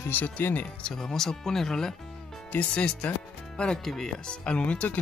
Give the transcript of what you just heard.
Tiene. O sea, vamos a ponerla, que es esta, para que veas. Al momento que